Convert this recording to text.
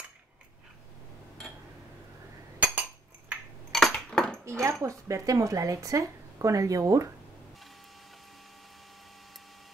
Y ya pues vertemos la leche con el yogur.